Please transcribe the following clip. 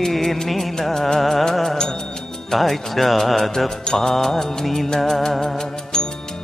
நிலா, காய்ச்சாத பால் நிலா.